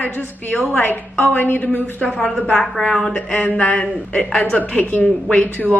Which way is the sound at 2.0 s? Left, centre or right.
Left.